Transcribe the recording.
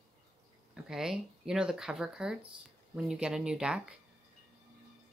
Okay? You know the cover cards when you get a new deck?